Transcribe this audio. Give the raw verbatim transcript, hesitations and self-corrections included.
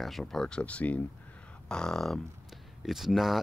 National parks I've seen. Um, it's not.